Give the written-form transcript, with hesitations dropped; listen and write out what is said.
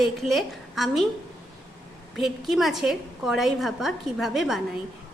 দেখলে আমি ভেটকি মাছের কড়াই ভাপা কিভাবে বানাই।